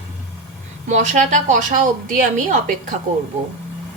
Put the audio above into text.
মশলাটা কষা অবধি আমি অপেক্ষা করব।